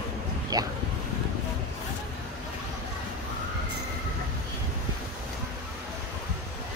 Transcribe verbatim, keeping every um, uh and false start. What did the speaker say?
Yeah.